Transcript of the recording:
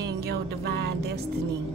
Your divine destiny.